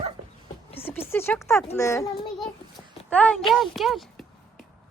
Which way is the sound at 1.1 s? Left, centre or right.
Centre.